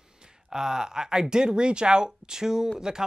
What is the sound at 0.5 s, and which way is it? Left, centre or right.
Speech, centre.